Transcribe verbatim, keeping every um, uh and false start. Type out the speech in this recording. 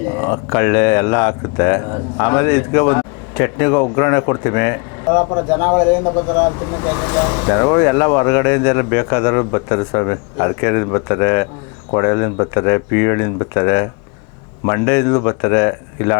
ಕಳ್ಳೆ ಎಲ್ಲ ಹಾಕುತ್ತೆ. ಆಮೇಲೆ ಇದಕ್ಕೆ ಒಂದು ಚಟ್ನಿಗೆ ಒಗ್ಗರಣೆ ಕೊಡ್ತೀವಿ. ಸೊಲ್ಲಾಪುರ ಜನಗಳು ಎಲ್ಲಿಂದ ಬರ್ತಾರ ತಿನ್ನಕ್ಕೆ ಎಲ್ಲಿಂದ? ಜನಗಳು ಎಲ್ಲ ಹೊರಗಡೆಯಿಂದ ಎಲ್ಲ ಬೇಕಾದರೂ ಬರ್ತಾರೆ ಸ್ವಾಮಿ. ಅರಕೇರಿಂದ ಬರ್ತಾರೆ, ಕೊಡೆಯಲ್ಲಿಂದ ಬರ್ತಾರೆ, ಪಿ ಹಳ್ಳಿಯಿಂದ ಬರ್ತಾರೆ, ಮಂಡ್ಯದಿಂದಲೂ ಬರ್ತಾರೆ. ಇಲ್ಲ.